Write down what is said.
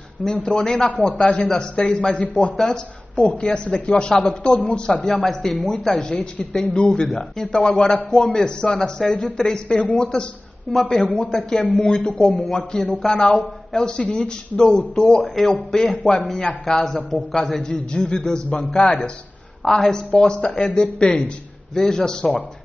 Não entrou nem na contagem das três mais importantes, porque essa daqui eu achava que todo mundo sabia, mas tem muita gente que tem dúvida. Então agora, começando a série de três perguntas, uma pergunta que é muito comum aqui no canal é o seguinte: doutor, eu perco a minha casa por causa de dívidas bancárias? A resposta é depende. Veja só.